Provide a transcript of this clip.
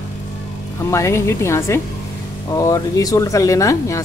हम मारेंगे हिट यहाँ से और रीसोल्ड कर लेना है यहाँ।